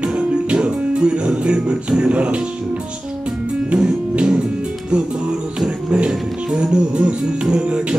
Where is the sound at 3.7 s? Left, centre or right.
Right.